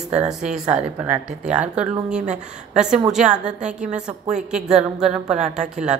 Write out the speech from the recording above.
इस तरह से ये सारे पराठे तैयार कर लूँगी मैं। वैसे मुझे आदत है कि मैं सबको एक एक गरम गरम पराठा खिलाती।